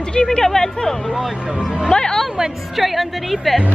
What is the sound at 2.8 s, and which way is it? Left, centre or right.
Speech, centre.